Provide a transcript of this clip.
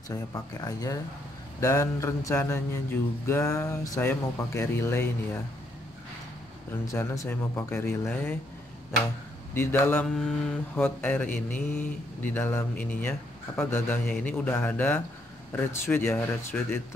Saya pakai aja. Dan rencananya juga saya mau pakai relay ini ya. Rencana saya mau pakai relay. Nah, di dalam hot air ini, di dalam ininya, apa gagangnya ini udah ada reed switch ya. Reed switch itu.